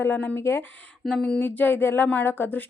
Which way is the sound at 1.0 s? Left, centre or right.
Centre.